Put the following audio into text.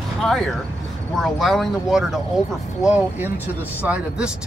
Higher, we're allowing the water to overflow into the side of this.